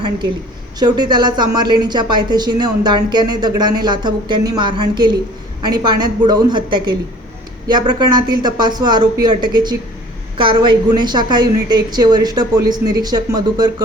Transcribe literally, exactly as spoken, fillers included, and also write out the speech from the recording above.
केली. शेवटी त्याला चांभारलेणीच्या पायथ्याशी नेऊन दांडक्याने, दगडाने, लाथाबुक्क्यांनी मारहाण केली आणि पाण्यात बुडवून हत्या केली. या प्रकरणातील तपास व आरोपी अटकेची कारवाई गुन्हे शाखा युनिट एकचे वरिष्ठ पोलीस निरीक्षक मधुकर.